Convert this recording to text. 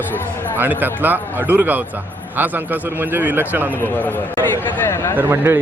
आणि त्यातला अडूर गावचा हा संकासूर म्हणजे विलक्षण अनुभव. बरोबर. तर मंडळी.